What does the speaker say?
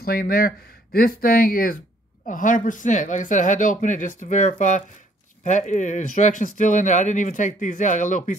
Clean there. This thing is 100%. Like I said, I had to open it just to verify. Instructions still in there. I didn't even take these out. I got a little piece.